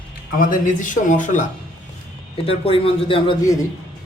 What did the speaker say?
আমাদের নিজস্ব মশলা, এটার পরিমাণ যদি আমরা দিয়ে দিই।